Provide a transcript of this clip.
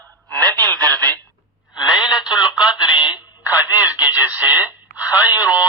Ne bildirdi? Leyletul Kadri, Kadir gecesi, hayrun.